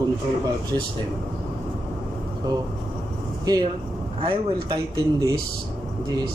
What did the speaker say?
Control valve system. So here I will tighten this.